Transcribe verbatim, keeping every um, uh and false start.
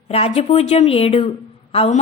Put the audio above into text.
రాజ్యపూజ్యం ఏడు, అవమానం.